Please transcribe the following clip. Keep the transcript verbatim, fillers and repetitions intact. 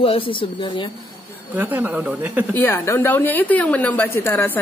Sih sebenarnya. Ternyata enak daun-daunnya. Iya, daun-daunnya itu yang menambah cita rasa.